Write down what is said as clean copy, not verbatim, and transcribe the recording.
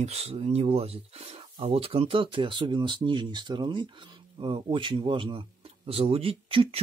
Не влазит. А вот контакты, особенно с нижней стороны, очень важно залудить чуть-чуть.